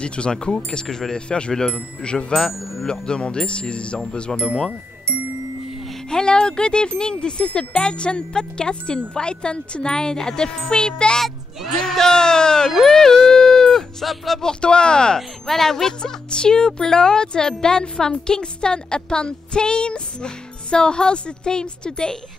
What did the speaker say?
Dit tout d'un coup, qu'est-ce que je vais aller faire? Je vais leur demander s'ils ont besoin de moi. Hello, good evening. This is the Belgian podcast in Brighton tonight at the Free Bed. Brighton! Wouhou! Ça plein pour toi! Voilà, with Tube Lord, a band from Kingston upon Thames. So, how's the Thames today?